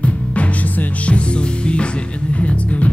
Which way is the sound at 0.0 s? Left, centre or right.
Left.